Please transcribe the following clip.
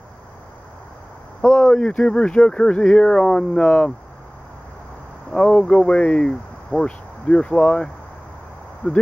Hello YouTubers, Joe Kersey here on, oh, go away, horse deer fly. The